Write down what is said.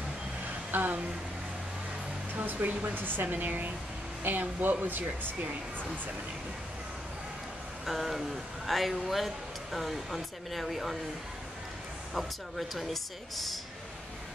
Tell us where you went to seminary and what was your experience in seminary. I went on seminary on October 26.